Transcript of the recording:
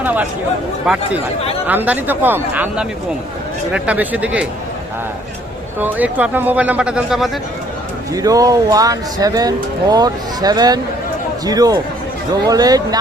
বাড়তি। বাড়তি, আমদানি তো কম। আমদানি কম। রেটটা বেশি দিকে। হ্যাঁ। তো একটু আপনার মোবাইল নাম্বারটা দেন তো আমাদের। 017470889।